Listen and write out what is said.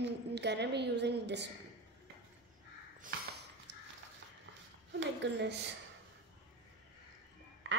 I'm gonna be using this one. Oh my goodness.